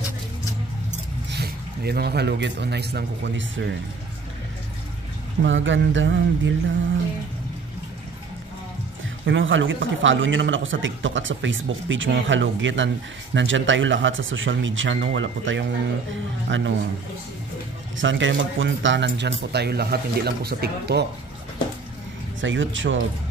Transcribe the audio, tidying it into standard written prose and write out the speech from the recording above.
Ayun mga kalugit, oh, nice lang kuko ni sir. Magandang dilag. Uy mga kalugit, paki-follow nyo naman ako sa TikTok at sa Facebook page mga kalugit. Nandyan tayo lahat sa social media, no? Wala po tayong ano, saan kayo magpunta, nandyan po tayo lahat. Hindi lang po sa TikTok, sa YouTube.